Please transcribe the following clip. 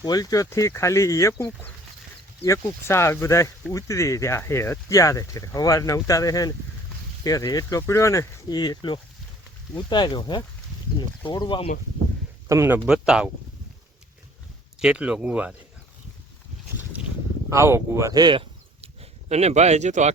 ઓલચોથી ખાલી એકુક એકુક સા બધા ઉતરી રહ્યા છે અત્યારે. છે સવારના ઉતારે છે ને ત્યારે એટલો પડ્યો ને એ એટલો ઉતાર્યો છે. અને તોડવામાં તમને બતાવું કેટલો ગુવાર છે. આવો ગુવાર છે. અને ભાઈ, હજી તો.